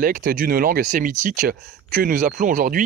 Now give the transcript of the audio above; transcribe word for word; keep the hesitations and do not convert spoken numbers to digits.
D'une langue sémitique que nous appelons aujourd'hui.